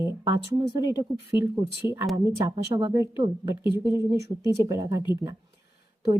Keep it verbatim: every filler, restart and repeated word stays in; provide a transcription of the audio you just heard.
পাঁচ ছ মাস ধরে এটা খুব ফিল করছি। আর আমি চাপা স্বভাবের তো, বাট কিছু কিছু জিনিস সত্যিই চেপে রাখা ঠিক না। তো।